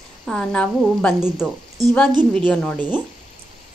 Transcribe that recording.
ನಾವು ಬಂದಿದ್ದು. ಇವಾಗಿನ ವಿಡಿಯೋ ನೋಡಿ.